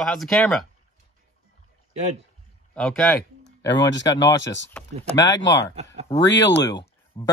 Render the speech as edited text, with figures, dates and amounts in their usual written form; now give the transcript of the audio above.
How's the camera? Good. Okay. Everyone just got nauseous. Magmar, Riolu,